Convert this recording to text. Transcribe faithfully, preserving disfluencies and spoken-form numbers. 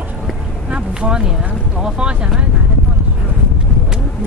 那不放呢，老放现在那得放去。